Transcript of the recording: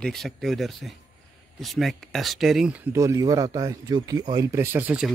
देख सकते हो इधर से। इसमें एक स्टीयरिंग, दो लीवर आता है जो कि ऑयल प्रेशर से चलता।